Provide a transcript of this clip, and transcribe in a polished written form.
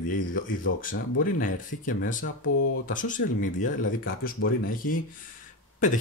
Η δόξα μπορεί να έρθει και μέσα από τα social media, δηλαδή κάποιος μπορεί να έχει